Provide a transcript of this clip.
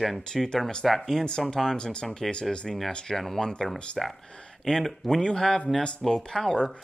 Gen 2 thermostat, and sometimes in some cases the Nest Gen 1 thermostat. And when you have Nest Low Power,